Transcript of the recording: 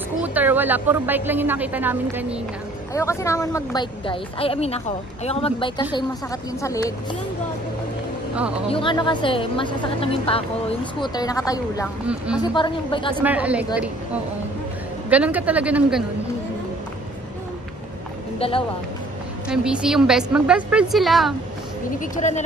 Scooter, wala. Puro bike lang yung nakita namin kanina. Ayoko kasi naman mag-bike, guys. Ay, I mean ako. Ayoko mag-bike kasi masakit yun sa leg. Oo. Yung ano kasi, masasakit lang yung paa ko. Yung scooter, nakatayo lang. Kasi parang yung bike Mas ate electric. Oo. Ganun ka talaga ng ganun. Yung dalawa. I'm busy yung best. Mag-best friend sila. Binipicture na.